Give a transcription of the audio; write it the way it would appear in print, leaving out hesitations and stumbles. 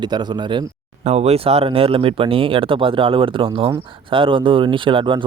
தர சொன்னார். நம்ம போய் சாரை நேரில் மீட் பண்ணி இடத்த பார்த்துட்டு அளவு எடுத்துகிட்டு வந்தோம். சார் வந்து ஒரு இனிஷியல் அட்வான்ஸ்.